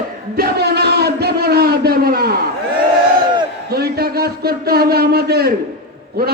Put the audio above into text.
দেব না, দেব না, দেব না। দুইটা কাজ করতে হবে আমাদের।